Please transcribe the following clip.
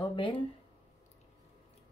Oven.